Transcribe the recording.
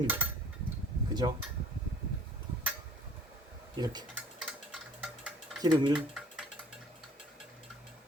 그죠? 이렇게 기름을.